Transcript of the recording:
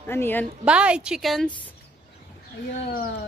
Ano yun? Bye, chickens! Ayun.